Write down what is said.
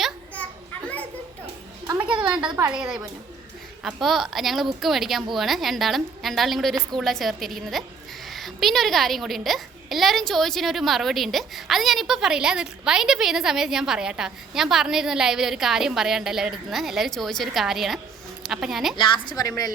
അമ്മയ്ക്കത് വേണ്ട, അത് പഴയതായി പൊന്നു. അപ്പോൾ ഞങ്ങൾ ബുക്ക് മേടിക്കാൻ പോവാണ്. രണ്ടാളും കൂടി ഒരു സ്കൂളിലാണ് ചേർത്തിരിക്കുന്നത്. പിന്നെ ഒരു കാര്യം കൂടി ഉണ്ട്, എല്ലാവരും ചോദിച്ചതിനൊരു മറുപടി ഉണ്ട്. അത് ഞാനിപ്പോൾ പറയില്ല, അത് വൈൻഡപ്പ് ചെയ്യുന്ന സമയത്ത് ഞാൻ പറയാം കേട്ടോ. ഞാൻ പറഞ്ഞിരുന്നു ലൈവിൽ ഒരു കാര്യം പറയാനുണ്ട് എല്ലാവരുടെ അടുത്ത് നിന്ന്, എല്ലാവരും ചോദിച്ചൊരു കാര്യമാണ്. അപ്പം ഞാൻ ലാസ്റ്റ് പറയുമ്പോഴല്ലേ.